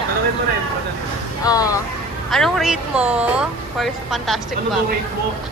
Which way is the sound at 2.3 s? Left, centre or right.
Centre.